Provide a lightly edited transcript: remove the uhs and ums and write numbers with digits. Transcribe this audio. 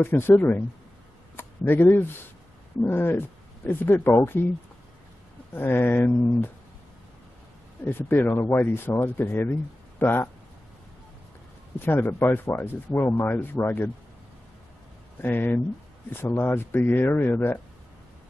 Considering. Negatives, it's a bit bulky and it's a bit on the weighty side, it's a bit heavy, but you can't have it both ways. It's well made, it's rugged, and it's a large big area that